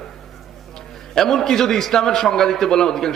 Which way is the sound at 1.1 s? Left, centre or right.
Centre.